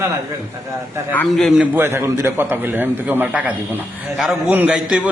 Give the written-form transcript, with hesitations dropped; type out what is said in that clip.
আমি তো এমনি বুয়াই থাকলাম, দুইটা কথা কইলাম, আমি তো কেউ আমার টাকা দিব না, কারো গুণ গাইতে হইব।